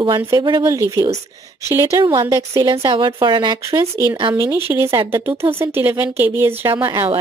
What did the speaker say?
Won favorable reviews. She later won the Excellence Award for an Actress in a Miniseries at the 2011 KBS Drama Award.